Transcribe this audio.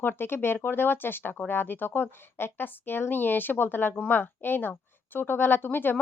ঘর থেকে বের করে দেওয়ার চেষ্টা করে। আদি তখন একটা স্কেল নিয়ে এসে বলতে লাগলো, মা এই নাও, ছোটবেলা তুমি যেমন।